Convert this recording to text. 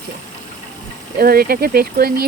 এবার এটাকে পেস্ট করে নিয়ে।